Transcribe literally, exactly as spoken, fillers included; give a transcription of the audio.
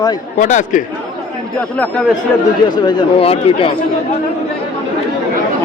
কটা আজকে? তিনটে আসলে একটা বেশি আর দুটি আছে ভাইজান। ও, আর দুইটা আছে।